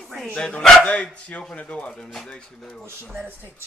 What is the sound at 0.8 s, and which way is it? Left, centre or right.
A woman's voice, left.